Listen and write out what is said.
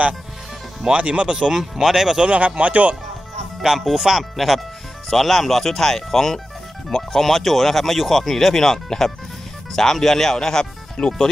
หมอที่มาผสม หมอใดผสมนะครับ หมอโจ้ ก้ามปูฟาร์มนะครับ ศรรามหลอดสุดท้ายของหมอโจ้นะครับ มาอยู่คอกนี่เด้อพี่น้องนะครับ 3 เดือนแล้วนะครับ ลูกตัวที่